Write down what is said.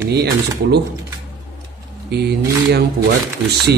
Ini M10. Ini yang buat busi.